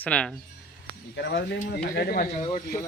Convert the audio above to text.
వికారాబాద్లో ఏముంది? సంగారెడ్డి మంచిగా.